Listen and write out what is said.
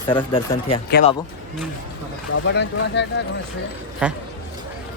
સરસ દર્શન થયા કે બાપુ? હે.